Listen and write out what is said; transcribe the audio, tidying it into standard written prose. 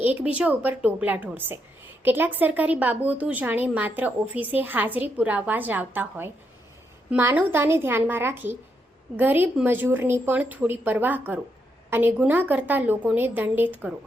એકબીજા ઉપર ટોપલા ઢોળશે. કેટલાક સરકારી બાબુઓ તો જાણે માત્ર ઓફિસે હાજરી પુરાવવા જ આવતા હોય. માનવતાને ધ્યાનમાં રાખી ગરીબ મજૂરની પણ થોડી પરવાહ કરો અને ગુના કરતા લોકોને દંડિત કરો.